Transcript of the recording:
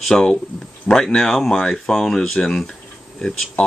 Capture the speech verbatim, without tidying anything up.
So right now my phone is in its